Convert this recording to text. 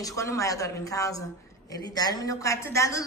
Quando o Maia dorme em casa, ele dorme no quarto da Lulu.